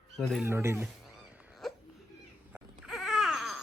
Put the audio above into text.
ನೋಡಿ ಇಲ್ಲಿ, ನೋಡಿ ಇಲ್ಲಿ.